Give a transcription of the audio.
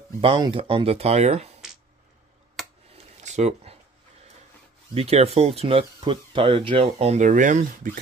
Bound on the tire. So be careful to not put TireJect on the rim,